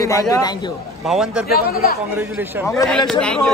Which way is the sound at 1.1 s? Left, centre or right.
Centre.